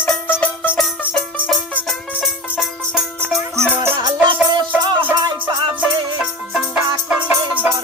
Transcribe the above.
মরা লাশে সহায় পাবে দোয়া করলে।